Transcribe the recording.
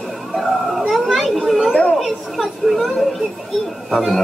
They're like monkeys, because monkeys eat. Having.